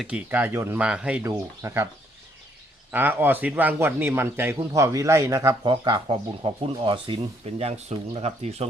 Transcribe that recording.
จิกายนมาให้ดูนะครับ ออสินว่างวดนี้มั่นใจคุณพ่อวิไลนะครับ ขอกราบขอบบุญขอบคุณออสินเป็นอย่างสูงนะครับ ที่ส่ง